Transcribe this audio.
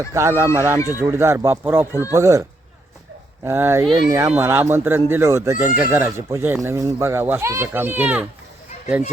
काल आम्हाला आमचे जोडीदार बापूराव फुलपगर यांनी आम्हाला आमंत्रण दिलं होतं. त्यांच्या घराची पूजा आहे. नवीन बघा वास्तूचं काम केलं त्यांच्या.